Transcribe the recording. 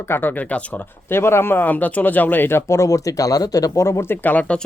কাটকের কাজ করা। তো এবার আমরা চলে যাবো এটা পরবর্তী কালারে। তো এটা পরবর্তী কালারটা হচ্ছে।